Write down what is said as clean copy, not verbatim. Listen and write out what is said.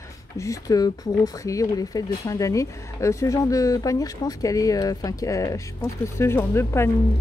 Juste pour offrir ou les fêtes de fin d'année. Ce genre de panière, je pense qu'elle est, je pense que ce genre de panier.